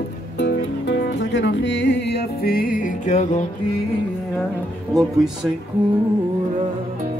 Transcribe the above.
Mas quem não ria fica de um dia louco e sem cura.